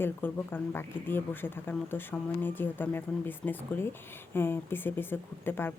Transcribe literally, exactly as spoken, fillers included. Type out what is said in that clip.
Sell করব, কারণ বাকি দিয়ে বসে থাকার মতো সময় নেই। যেহেতু আমি এখন বিজনেস করি, পিছে পিছে ঘুরতে পারবো।